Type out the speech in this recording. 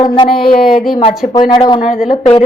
ఉందనేది మర్చిపోయినాడో ఉన్నది పేరు.